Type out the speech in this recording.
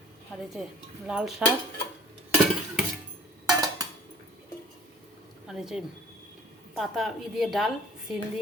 আর এই যে লাল শাক, আর এই যে পাতা দিয়ে ডাল, সিম দিয়ে।